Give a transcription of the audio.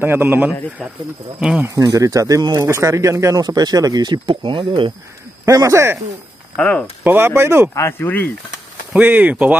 Ya teman-teman. Dari Jatim, bro. Yang dari Jatim wis karian kan spesial lagi sibuk banget ya. Hei Mas. Halo. Bawa apa itu? Azuri. Wih, bawa.